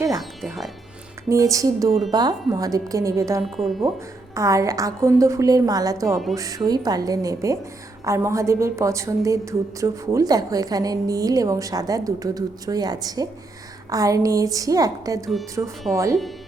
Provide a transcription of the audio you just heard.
রাখতে হয়। নিয়েছি দূর্বা, মহাদেবকে নিবেদন করব। আর আকন্দ ফুলের মালা তো অবশ্যই পারলে নেবে। আর মহাদেবের পছন্দের ধূত্র ফুল, দেখো এখানে নীল এবং সাদা দুটো ধূত্রই আছে। আর নিয়েছি একটা ধূত্র ফল।